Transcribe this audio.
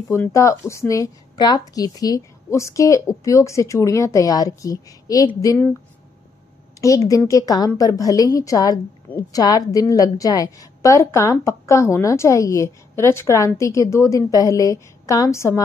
निपुणता उसने प्राप्त की थी, उसके उपयोग से चूड़ियां तैयार की। एक दिन के काम पर भले ही 4 दिन लग जाए, पर काम पक्का होना चाहिए। रजक्रांति के 2 दिन पहले काम समाप्त।